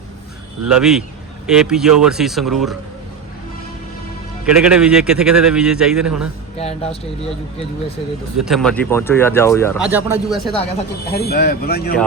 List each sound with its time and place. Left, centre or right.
0.7 s speech: centre
4.4 s speech: centre
6.6 s speech: centre
8.4 s speech: centre
11.1 s speech: left